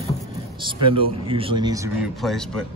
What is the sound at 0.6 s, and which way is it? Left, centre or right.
A man's voice, centre.